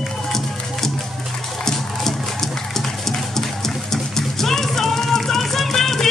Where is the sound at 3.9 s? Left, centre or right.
Centre.